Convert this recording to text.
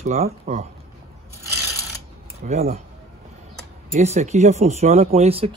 Lá, ó. Tá vendo? Esse aqui já funciona com esse aqui.